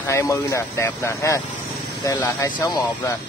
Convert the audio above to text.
20 nè, đẹp nè ha. Đây là 261 nè.